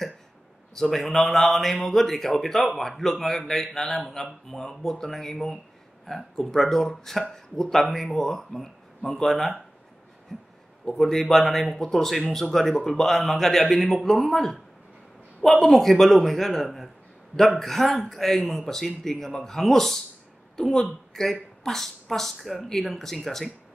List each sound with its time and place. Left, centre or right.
0.7 s a man's voice: centre
15.6 s a man's voice: centre
16.6 s a man's voice: centre